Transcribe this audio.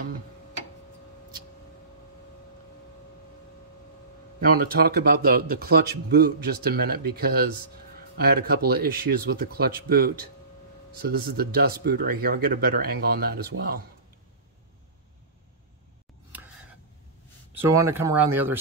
Now I want to talk about the clutch boot just a minute, because I had a couple of issues with the clutch boot. So this is the dust boot right here. I'll get a better angle on that as well. So I want to come around the other